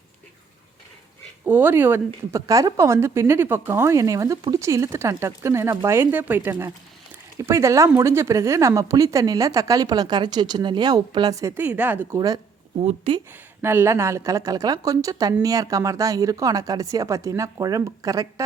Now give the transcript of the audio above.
Oreo வந்து இப்போ கருப்பை வந்து பின்னாடி பக்கம் என்னை வந்து பிடிச்சி இழுத்துட்டான் டக்குன்னு. நான் பயந்தே போயிட்டேங்க. இப்போ இதெல்லாம் முடிஞ்ச பிறகு நம்ம புளி தண்ணியில் தக்காளி பழம் கரைச்சி வச்சிருந்தோம் இல்லையா, உப்பெல்லாம் சேர்த்து இதை அது கூட ஊற்றி நல்லா 4 கலக்கலாம். கொஞ்சம் தண்ணியாக இருக்க மாதிரி தான் இருக்கும். ஆனால் கடைசியாக பார்த்தீங்கன்னா குழம்பு கரெக்டாக.